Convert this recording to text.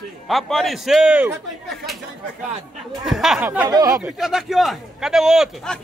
Apareceu! Já tô em pecado, já em pecado. Falou, Roberto. Aqui, ó. Cadê o outro?